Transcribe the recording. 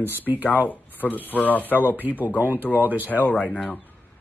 Speak out for our fellow people going through all this hell right now.